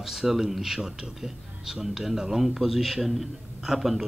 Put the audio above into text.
Selling ni short, okay. So nitaenda long position hapa ndo.